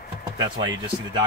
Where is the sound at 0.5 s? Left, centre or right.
Centre.